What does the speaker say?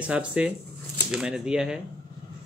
हिसाब से जो मैंने दिया है।